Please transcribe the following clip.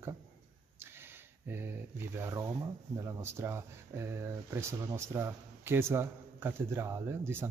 Vive a Roma, presso la nostra chiesa cattedrale di San